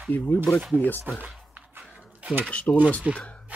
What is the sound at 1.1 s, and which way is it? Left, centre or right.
Speech, right.